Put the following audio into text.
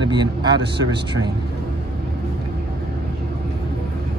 To be an out of service train.